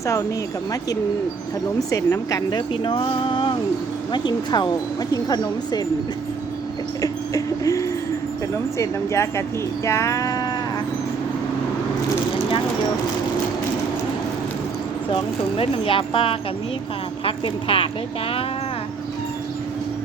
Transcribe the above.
เช้านี้ก็มากินขนมเส้นนำกันเด้อพี่น้อง มากินข้าวมากินขนมเส้น ขนมเส้นน้ำยากะทิจ้า นี่ยังยังอยู่ สองถุงเลยน้ำยาป่าก็มีค่ะผักเต็มถาดเลยจ้า